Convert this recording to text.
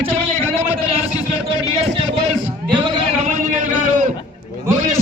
గంగమ్మ తల్లి ఆశీస్సులతో DSK bulls Devanagari Ramanjaneyulu గారు.